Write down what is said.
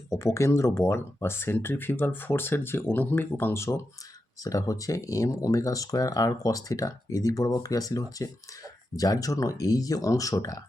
অপকেন্দ্র বল বা সেন্ট্রিফিউগাল ফোর্সের যে অনুভূমিক উপাংশ সেটা হচ্ছে m omega square r cos theta, এদিক বরাবর ক্রিয়াশীল হচ্ছে, যার জন্য এই যে অংশটা।